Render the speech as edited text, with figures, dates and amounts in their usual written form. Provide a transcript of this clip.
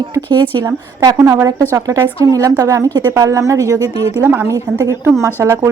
একটু খেয়েছিলাম। তো এখন আবার একটা chocolate ice cream নিলাম, তবে আমি খেতে পারলাম না, রিজোকে দিয়ে দিলাম। আমি এখান থেকে একটু মশলা।